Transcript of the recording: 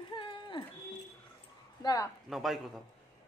দাঁড়া। না, বাই করে দাও।